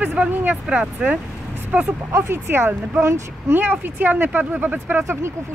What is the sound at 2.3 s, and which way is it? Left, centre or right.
Speech, right.